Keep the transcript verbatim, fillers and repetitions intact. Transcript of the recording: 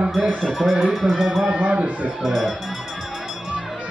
Deset, to je ritam za dva dvadeset.